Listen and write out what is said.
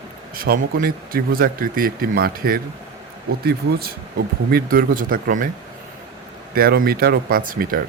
সমকোণী ত্রিভুজাকৃতি একটি মাঠের অতিভুজ ও ভূমির দৈর্ঘ্য যথাক্রমে 13 মিটার ও 5 মিটার।